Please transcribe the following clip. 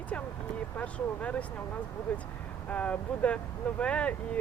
І 1 вересня у нас буде нове і